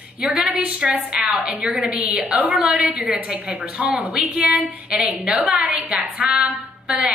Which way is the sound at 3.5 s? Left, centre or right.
Right.